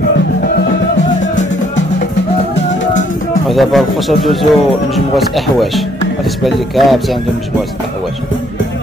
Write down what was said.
ودابا الخوت ندوزو لمجموعة أحواش، غادي تبان لك كابتن عندهم مجموعة الأحواش.